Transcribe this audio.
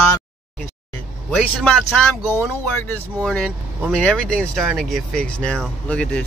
of shit. Wasting my time going to work this morning. I mean, everything's starting to get fixed now. Look at this.